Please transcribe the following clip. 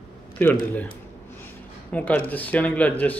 ഇത് കണ്ടില്ലേ, നമുക്ക് അഡ്ജസ്റ്റ് ചെയ്യണമെങ്കിൽ അഡ്ജസ്റ്റ്.